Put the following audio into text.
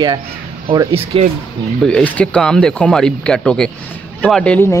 है। और इसके काम देखो हमारी कैटो के, ਤੁਹਾਡੇ ਲਈ।